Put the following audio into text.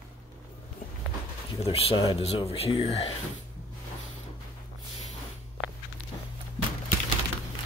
The other side is over here.